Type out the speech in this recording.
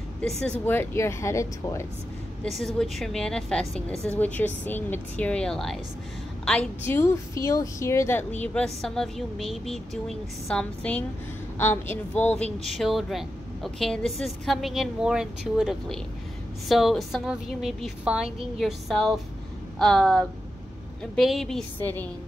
This is what you're headed towards. This is what you're manifesting. This is what you're seeing materialize. I do feel here that Libra, some of you may be doing something involving children. Okay, and this is coming in more intuitively. So some of you may be finding yourself babysitting.